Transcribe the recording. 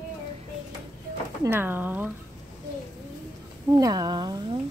No. No.